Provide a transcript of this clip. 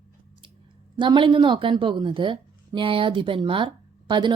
നമ്മളിന്ന് നോക്കാൻ പോകുന്നത് ന്യായാധിപന്മാർ 11-ാം.